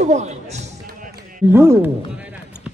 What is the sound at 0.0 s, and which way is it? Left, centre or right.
Speech, right.